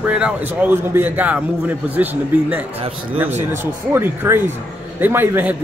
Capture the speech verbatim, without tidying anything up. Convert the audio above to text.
Spread out, it's always gonna be a guy moving in position to be next. Absolutely. You know what I'm saying? So forty crazy. They might even have to.